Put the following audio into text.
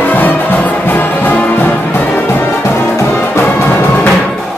(no speech)